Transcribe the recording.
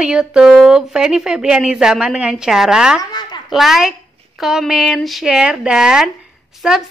YouTube Feni Febriani Zaman dengan cara like, comment, share, dan subscribe.